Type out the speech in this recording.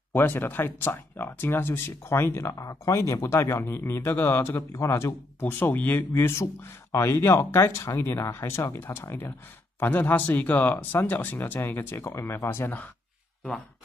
不要写的太窄啊，尽量就写宽一点了啊。宽一点不代表你这个笔画呢就不受约束啊，一定要该长一点的还是要给它长一点的。反正它是一个三角形的这样一个结构，有没有发现呢？对吧？